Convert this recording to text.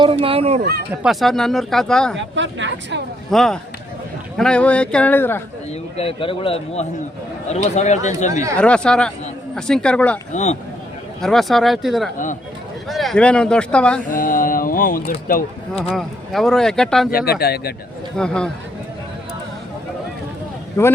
400. 70,400 ಕಾದ್ವಾ? ಹಾಂ ಅಣ್ಣ, ಇವು ಏಕೆ ಹೇಳಿದ್ರ? ಇವಕ್ಕೆ ಕರುಗಳ 60,000 ಹೇಳ್ತೇನೆ ಸ್ವಾಮಿ. 60,000 ಹಸಿನ ಕರುಗಳು? ಹ್ಞೂ. 60,000 ಹೇಳ್ತಿದ್ರ. ಹಾಂ. ಇವೇನು ಒಂದು ವರ್ಷದವ? ಹ್ಞೂ, ಒಂದು ವರ್ಷದವು. ಹಾಂ, ಯಾವರು? ಹೆಗ್ಗಟ್ಟ ಅಂತ? ಹೆಗ್ಗಟ್ಟ, ಹೆಗ್ಗಟ್ಟ. ಹಾಂ, ಇವನ್.